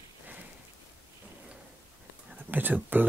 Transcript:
And a bit of blue.